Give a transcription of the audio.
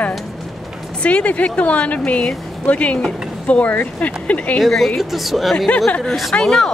See, they picked the one of me looking bored and angry. Yeah, look at this. I mean, look at her smile. I know.